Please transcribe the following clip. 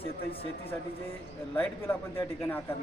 शेतीसाठी जे light bill आपण त्या ठिकाणी आकारले.